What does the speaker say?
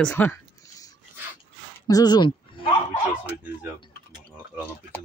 Жужунь. Вычесывать нельзя, можно рано потянуть.